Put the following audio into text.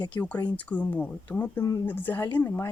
Як і українською мовою. Тому взагалі немає.